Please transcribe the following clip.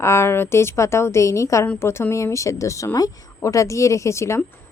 আর তেজপাতাও দেইনি, কারণ প্রথমেই আমি সেদ্ধর সময় ওটা দিয়ে রেখেছিলাম।